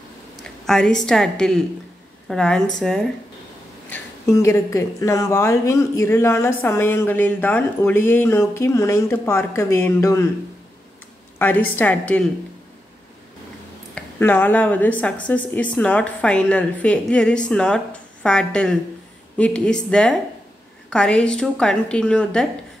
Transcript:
Aristotle. Answer இங்கே இருக்கு. நம் வாழ்வின் இருளான சமயங்களில்தான் ஒளியை நோக்கி முனைந்து பார்க்க வேண்டும். அரிஸ்டாட்டில். நாலாவது, success is not final, failure is not fatal, it is the courage to continue that.